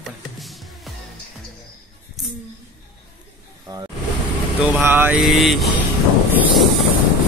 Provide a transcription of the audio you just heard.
तो भाई।